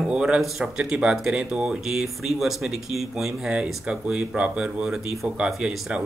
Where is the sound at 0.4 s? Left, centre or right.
Centre.